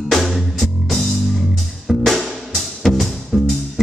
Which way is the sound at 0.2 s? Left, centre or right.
Centre.